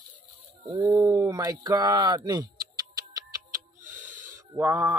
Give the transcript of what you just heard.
Oh my God ນີ້ ວ້